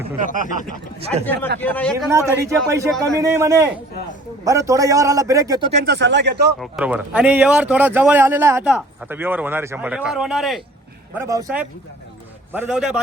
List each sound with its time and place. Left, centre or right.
1.5 s speech: centre
2.0 s a man's voice: centre
5.8 s speech: right
6.6 s a man's voice: centre